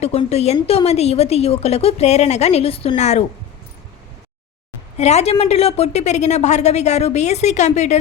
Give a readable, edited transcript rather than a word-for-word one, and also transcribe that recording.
ఆకట్టుకుంటూ ఎంతోమంది యువతి యువకులకు ప్రేరణగా నిలుస్తున్నారు. రాజమండ్రిలో పుట్టి పెరిగిన భార్గవి గారు బీఎస్సీ కంప్యూటర్.